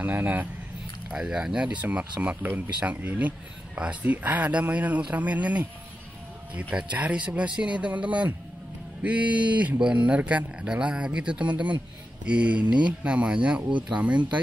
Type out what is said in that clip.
Nah, kayaknya di semak-semak daun pisang ini pasti ada mainan Ultramannya nih. Kita cari sebelah sini teman-teman. Wih, bener kan, ada lagi tuh teman-teman. Ini namanya Ultraman.